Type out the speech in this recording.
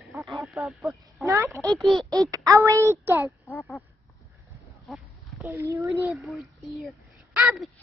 Not iti ik awake. Kayuni buti. Ab.